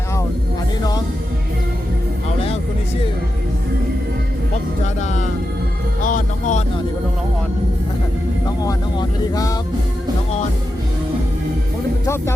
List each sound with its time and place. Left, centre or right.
4.9 s speech: left
6.1 s music: left
8.6 s vehicle: centre
12.0 s music: centre